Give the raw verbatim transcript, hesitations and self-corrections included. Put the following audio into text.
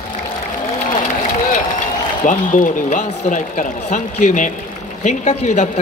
ワンボールワンストライクからのさん球目、変化球だった。